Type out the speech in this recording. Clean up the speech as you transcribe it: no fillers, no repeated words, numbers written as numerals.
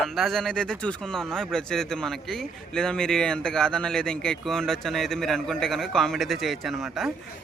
అందాజు అనేది అయితే చూసుకుందాం అన్న ఇప్పుడు వచ్చేదైతే మనకి. లేదా మీరు ఎంత కాదన్నా లేదా ఇంకా ఎక్కువ ఉండొచ్చు అని అయితే మీరు అనుకుంటే కనుక కామెంట్ అయితే చేయొచ్చు అనమాట.